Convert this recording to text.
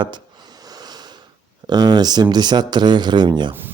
73 гривня.